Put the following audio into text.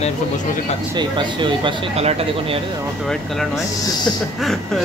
বসে বসে খাচ্ছে এই পাশে ওই পাশে। কালারটা দেখুন হেয়ারের, আমার ফেভারিট কালার নয়।